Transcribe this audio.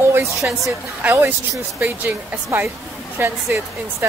Always transit. I always choose Beijing as my transit instead.